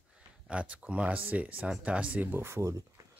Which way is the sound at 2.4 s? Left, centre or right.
Right.